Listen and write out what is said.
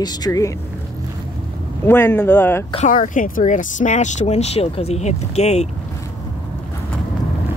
Street. When the car came through, he had a smashed windshield because he hit the gate.